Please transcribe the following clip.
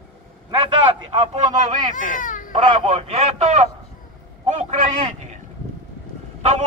Не дати, а поновити право вето Україні. Тому